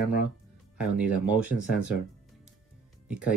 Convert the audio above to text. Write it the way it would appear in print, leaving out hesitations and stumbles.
Camera，还有你的 motion sensor。你可以。